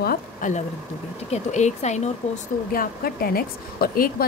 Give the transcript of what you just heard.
आप अलग रख दोगे, ठीक है। तो एक साइन और कोस तो हो गया आपका tan x और एक